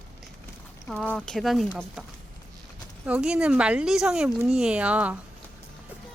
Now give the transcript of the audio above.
아, 계단인가 보다. 여기는 만리성의 문이에요.